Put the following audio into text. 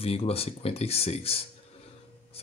1,56.